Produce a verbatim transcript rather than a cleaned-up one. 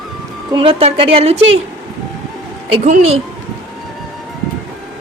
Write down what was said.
কুমড়োর তরকারি আর লুচি, এই ঘুগনি।